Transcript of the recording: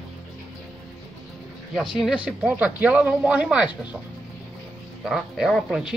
E assim, nesse ponto aqui, ela não morre mais, pessoal. Tá? É uma plantinha.